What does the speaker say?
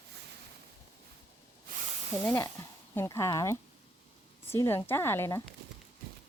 เห็นไหมเนี่ย เห็นขาไหม สีเหลืองจ้าเลยนะ